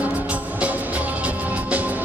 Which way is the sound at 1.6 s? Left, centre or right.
Right.